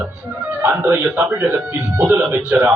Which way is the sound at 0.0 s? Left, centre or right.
Right.